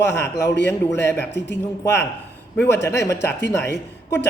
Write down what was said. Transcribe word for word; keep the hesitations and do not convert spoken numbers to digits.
ว่าหากเราเลี้ยงดูแลแบบทิ้งๆขว้างๆไม่ว่าจะได้มาจากที่ไหนก็จะ